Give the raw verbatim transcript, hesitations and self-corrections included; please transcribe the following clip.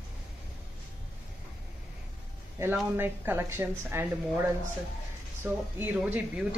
ఎలా ఉన్నాయి collections and models? So ఈరోజు ఈ బ్యూటీ.